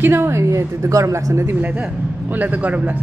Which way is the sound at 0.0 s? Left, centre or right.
Right.